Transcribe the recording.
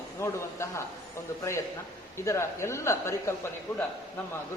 ನೋಡುವಂತಹ ಒಂದು ಪ್ರಯತ್ನ. ಇದರ ಎಲ್ಲ ಪರಿಕಲ್ಪನೆ ಕೂಡ ನಮ್ಮ ಗುರು.